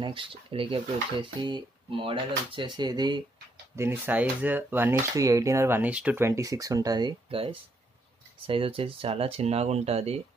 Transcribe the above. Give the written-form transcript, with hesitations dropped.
Next helicopter వచ్చేసి model వచ్చేసి ఇది, దీని సైజ్ 1:18 are 1:26 ఉంటుంది గైస్. సైజ్ వచ్చేసి చాలా చిన్నగా ఉంటుంది.